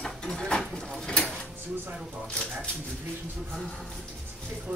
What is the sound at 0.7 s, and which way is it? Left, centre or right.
Mechanisms, centre.